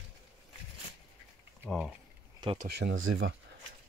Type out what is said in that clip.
O, to się nazywa.